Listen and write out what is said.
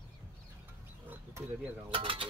குட்டி ரெடியாக இருக்காங்க ஓட்டுறதுக்கு.